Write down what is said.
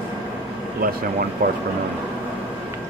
Less than 1 parts per million.